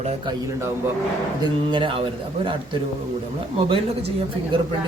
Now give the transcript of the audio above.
കയ്യിലുണ്ടാകുമ്പോൾ ഇതിങ്ങനെ ആവരുത്. അപ്പോൾ ഒരു അടുത്തൊരു കൂടി നമ്മൾ മൊബൈലിലൊക്കെ ചെയ്യാം, ഫിംഗർ പ്രിൻറ്റ്.